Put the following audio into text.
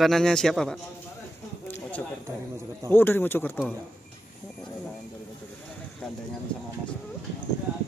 Perjalanannya siapa, Pak? Mojokerto. Dari Mojokerto. Oh, dari Mojokerto. Dari Mojokerto. Gandengan sama Mas.